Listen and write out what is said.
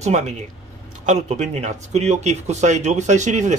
つまみにあると便利な作り置き副菜常備菜シリーズで。